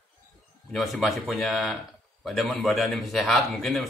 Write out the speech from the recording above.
Masih punya badan masih sehat mungkin.